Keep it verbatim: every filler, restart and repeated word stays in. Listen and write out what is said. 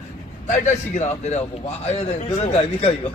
딸 자식이 나왔다 이래갖고 막 이래야 되는 그런 거 아닙니까 이거?